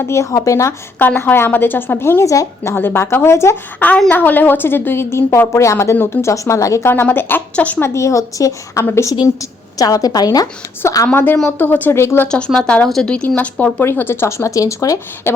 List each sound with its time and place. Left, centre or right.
0.0 s a woman's voice: left
0.9 s a woman's voice: left
2.3 s speech: left
2.7 s a woman's voice: left
3.8 s a woman's voice: left
6.8 s a woman's voice: left
7.8 s speech: left
8.8 s a woman's voice: left
9.7 s a woman's voice: left
10.8 s speech: left
11.1 s a woman's voice: left
12.5 s speech: centre
13.2 s a woman's voice: left
13.8 s speech: left